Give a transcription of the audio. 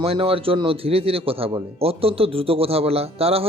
সময় নেওয়ার জন্য ধীরে ধীরে কথা বলে। অত্যন্ত দ্রুত কথা বলা, তারা।